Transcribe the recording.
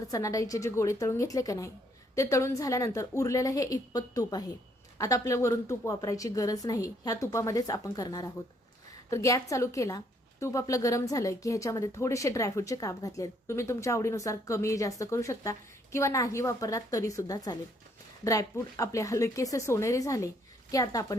चणा डाळीचे जे गोळे तळून घेतले का नाही, ते तळून झाल्यानंतर उरलेलं हे इतपत तूप आहे. आता आपल्या वरून तूप वापरायची गरज नाही, ह्या तुपामध्येच आपण करणार आहोत. तर गॅस चालू केला, तूप आपलं गरम झालं की ह्याच्यामध्ये थोडेसे ड्रायफ्रूटचे काप घातले. तुम्ही तुमच्या आवडीनुसार कमी जास्त करू शकता किंवा नाही वापरलात तरीसुद्धा चालेल. ड्रायफ्रूट आपले हलकेसे सोनेरी झाले की आता आपण